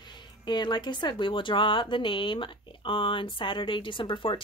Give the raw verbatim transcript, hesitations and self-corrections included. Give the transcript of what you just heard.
And like I said, we will draw the name on Saturday, December fourteenth.